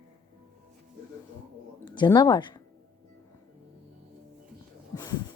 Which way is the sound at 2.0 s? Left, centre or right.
Centre.